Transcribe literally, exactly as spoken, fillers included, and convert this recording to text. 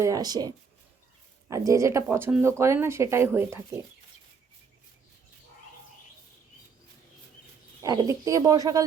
আসে, আর যে যেটা পছন্দ করে না সেটাই হয়ে থাকে। একদিক থেকে বর্ষাকাল।